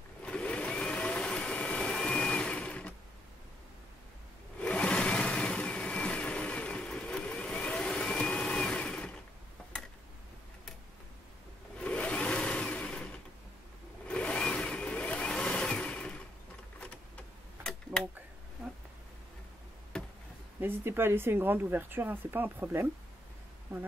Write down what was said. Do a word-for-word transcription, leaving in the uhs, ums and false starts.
Donc, hop. N'hésitez pas à laisser une grande ouverture, hein, c'est pas un problème. Voilà.